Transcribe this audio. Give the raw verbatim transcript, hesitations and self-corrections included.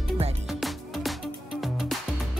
Ready.